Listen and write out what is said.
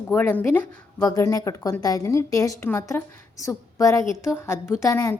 ಗೋಡಂಬಿನ ಒಗ್ಗರಣೆ ಕಟ್ಕೊತಾ ಇದ್ದೀನಿ. ಟೇಸ್ಟ್ ಮಾತ್ರ ಸೂಪರಾಗಿತ್ತು, ಅದ್ಭುತನೇ ಅಂತ.